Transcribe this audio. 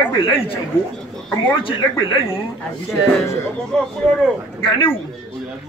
Lẹ́gbẹ̀ẹ́ lẹ́yìn Ṣàngó, ọmọ ó ṣe lẹ́gbẹ̀ẹ́ lẹ́yìn Ganiu.